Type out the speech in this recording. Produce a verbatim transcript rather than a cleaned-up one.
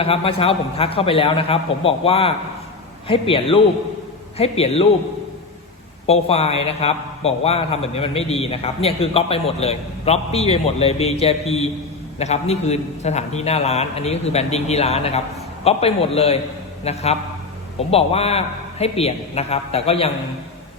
นะครับเมื่อเช้าผมทักเข้าไปแล้วนะครับ ผมบอกว่า ให้เปลี่ยนรูปให้เปลี่ยนรูป โปรไฟล์นะครับ บอกว่าทำแบบนี้มันไม่ดีนะครับ เนี่ยคือก๊อปไปหมดเลยก๊อปปี้ไปหมดเลย บี เจ พี นะครับ นี่คือสถานที่หน้าร้าน อันนี้ก็คือ branding ที่ร้านนะครับก๊อปไปหมดเลยนะครับ ผมบอกว่าให้เปลี่ยนนะครับ แต่ก็ยัง